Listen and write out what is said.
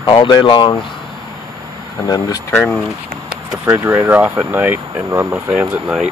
All day long, and then just turn the refrigerator off at night and run my fans at night.